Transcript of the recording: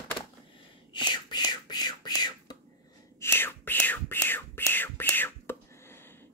Shoop, shoop, shoop, shoop. Shoop, shoop, shoop, shoop, shoop.